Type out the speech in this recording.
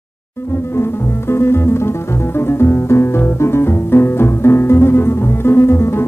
(no speech)